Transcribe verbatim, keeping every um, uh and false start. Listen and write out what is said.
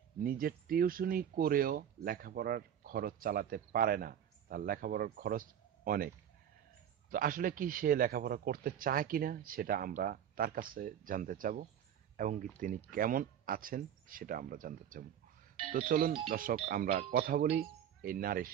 নিজের টিউশনি করেও লেখাপড়ার খরচ চালাতে পারে না, তার লেখাপড়ার খরচ অনেক। তো আসলে কি সে লেখাপড়া করতে চায় কিনা সেটা আমরা তার কাছে জানতে চাবো এবং কি তিনি কেমন আছেন সেটা আমরা জানতে চাবো। তো চলুন দর্শক, আমরা কথা বলি এই নারীর।